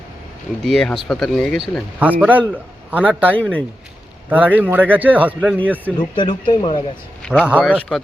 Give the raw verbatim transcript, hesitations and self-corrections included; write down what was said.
দিয়ে হাসপাতাল নিয়ে গেছিলেন? হাসপাতাল আনার টাইম নেই, তার আগেই মরে গেছে। হসপিটাল নিয়ে এসেছিল। ঢুকতে ঢুকতেই মারা গেছে। ওরা হাওড়া বয়স কত?